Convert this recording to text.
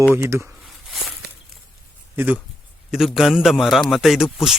ಇದು ಇದು ಇದು ಗಂಧ ಮರ, ಮತ್ತೆ ಇದು.